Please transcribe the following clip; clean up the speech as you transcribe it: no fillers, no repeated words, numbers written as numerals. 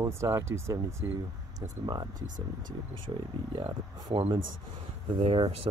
Stock 272. That's the mod 272. I'll show you the performance there. So.